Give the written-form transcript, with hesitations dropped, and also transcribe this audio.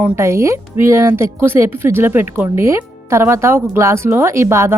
ఉంటాయి. వీలైనంత ఎక్కువసేపు ఫ్రిడ్జ్ లో పెట్టుకోండి. తర్వాత ఒక గ్లాసులో ఈ బాదం